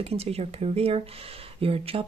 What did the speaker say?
Look into your career, your job.